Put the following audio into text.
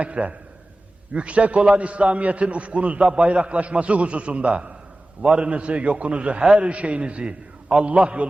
Yüksek olan İslamiyet'in ufkunuzda bayraklaşması hususunda varınızı, yokunuzu, her şeyinizi Allah yolunda.